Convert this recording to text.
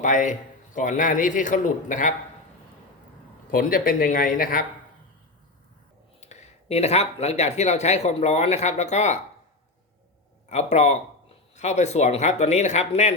ไปก่อนหน้านี้ที่เขาหลุดนะครับ ผลจะเป็นยังไงนะครับ นี่นะครับ หลังจากที่เราใช้ความร้อนนะครับ แล้วก็ เอาปลอกเข้าไปสวมครับ ตอนนี้นะครับแน่น